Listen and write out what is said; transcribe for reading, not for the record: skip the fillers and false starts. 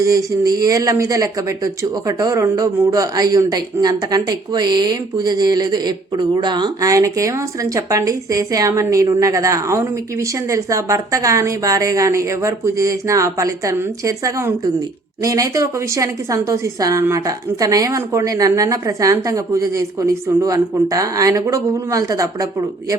చేసింది ఏళ్ల మీద లెక్క పెట్టొచ్చు, ఒకటో రెండో మూడో అయి ఉంటాయి. ఇంకంతకంటే ఎక్కువ ఏం పూజ చేయలేదు ఎప్పుడు కూడా. ఆయనకేం అవసరం చెప్పండి, చేసేయామని నేనున్నా కదా. అవును, మీకు ఈ విషయం తెలుసా, భర్త గాని భార్య గాని ఎవరు పూజ చేసినా ఆ ఫలితం చెరసగా ఉంటుంది. నేనైతే ఒక విషయానికి సంతోషిస్తాను అనమాట. ఇంకా నయం అనుకోండి, నన్నన్నా ప్రశాంతంగా పూజ చేసుకొని ఇస్తుండు అనుకుంటా. ఆయన కూడా గుబులు మలుతుంది అప్పుడప్పుడు.